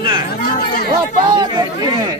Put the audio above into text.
वाह।